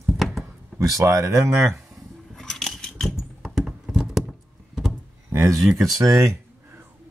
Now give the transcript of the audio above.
We slide it in there. As you can see,